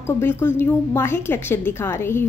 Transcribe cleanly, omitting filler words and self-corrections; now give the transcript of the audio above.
आपको बिल्कुल न्यू माही कलेक्शन दिखा रही।